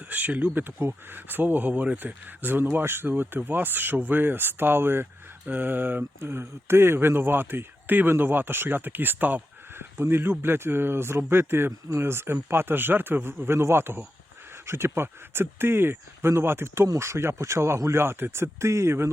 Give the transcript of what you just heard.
Ще любить таку слово говорити, звинувачувати вас, що ви стали, ти винуватий, ти винувата, що я такий став. Вони люблять зробити з емпата жертви винуватого. Що типа, це ти винуватий в тому, що я почала гуляти, це ти винуватий.